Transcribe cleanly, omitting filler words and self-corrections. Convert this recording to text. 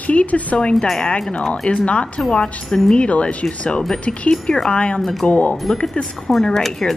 Key to sewing diagonal is not to watch the needle as you sew, but to keep your eye on the goal. Look at this corner right here.